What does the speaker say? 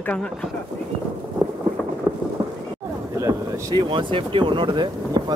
இருக்காங்க. இல்லை இல்லை, ஸ்ரீ, உன் சேஃப்டி உன்னோடது, நீ.